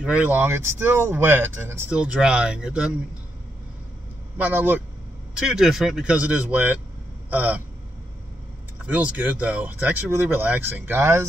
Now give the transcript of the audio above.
Very long. It's still wet and it's still drying. It doesn't, might not look too different because it is wet. Feels good though. It's actually really relaxing. Guys.